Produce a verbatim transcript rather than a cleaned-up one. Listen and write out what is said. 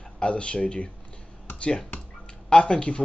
as I showed you. So yeah, I thank you for